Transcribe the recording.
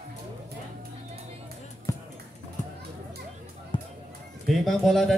Timang bola.